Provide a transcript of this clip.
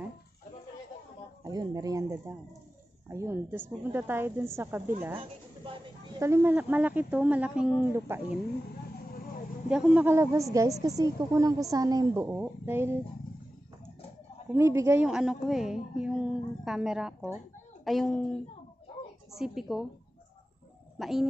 Ayun, merienda daw. Ayun, tapos pupunta tayo dun sa kabila. Actually, malaki to, malaking lupain. Hindi ako makalabas guys kasi kukunan ko sana yung buo dahil bumibigay yung ano ko eh, yung camera ko, ay yung CP ko. Mainit.